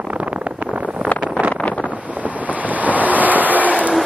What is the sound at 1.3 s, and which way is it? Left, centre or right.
Vehicle, right.